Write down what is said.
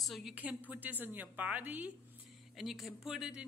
So you can put this on your body and you can put it in